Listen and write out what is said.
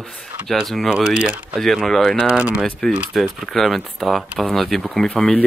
Ya es un nuevo día. Ayer no grabé nada, no me despedí de ustedes porque realmente estaba pasando tiempo con mi familia.